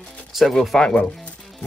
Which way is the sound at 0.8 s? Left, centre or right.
Centre.